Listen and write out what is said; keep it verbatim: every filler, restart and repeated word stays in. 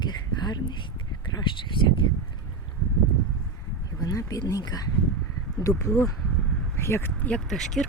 Таких гарних, кращих всяких. І вона, бідненька, дупло, як, як та шкірка.